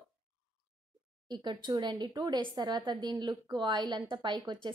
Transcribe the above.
ఇక్కడ చూడండి, 2 డేస్ తర్వాత దీని లుక్, ఆయిల్ అంతా పైకి వచ్చేసి.